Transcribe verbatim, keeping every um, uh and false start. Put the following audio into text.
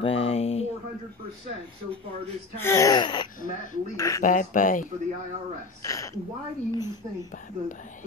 Bye. four hundred percent so far this tax year. Matt Lee is Bye bye. For the I R S. Why do you think the